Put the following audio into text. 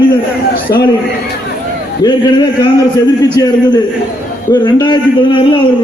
ஸ்டாலின் ஏற்கனவே காங்கிரஸ் எதிர்க்கட்சியா இருந்தது. 2016 அவர்.